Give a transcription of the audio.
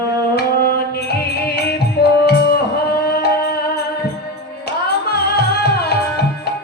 রজনী পোহায় আমার।